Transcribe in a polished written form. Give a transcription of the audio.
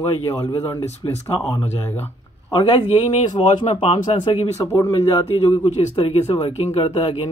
ये always on display इसका on हो जाएगा। और गाइज यही नहीं, इस वॉच में पाम सेंसर की भी सपोर्ट मिल जाती है जो कि कुछ इस तरीके से वर्किंग करता है। अगेन।